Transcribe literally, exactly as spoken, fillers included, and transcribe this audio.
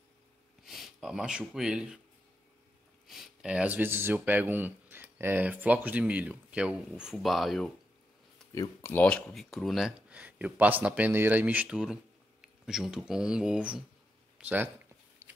Ó, machuco ele. É, às vezes eu pego um é, flocos de milho, que é o, o fubá, eu, eu, lógico que cru, né? Eu passo na peneira e misturo junto com um ovo, certo?